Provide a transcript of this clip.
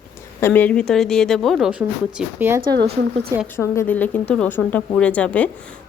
আমি এর ভিতরে দিয়ে দেব রসুন কুচি। পেঁয়াজ আর রসুন কুচি একসঙ্গে দিলে কিন্তু রসুনটা পুড়ে যাবে।